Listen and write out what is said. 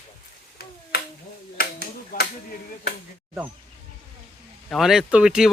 এখন তুমি।